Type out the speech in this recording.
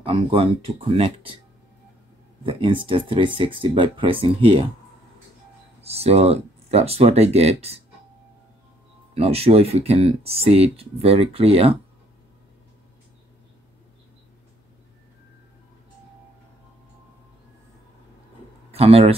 I'm going to connect the Insta360 by pressing here. So that's what I get. Not sure if you can see it very clear. Camera.